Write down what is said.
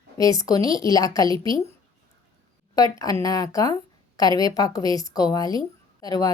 వేసుకొని ఇలా కలిపి పట్ అన్నాక కరివేపాకు వేసుకోవాలి. తరువాత.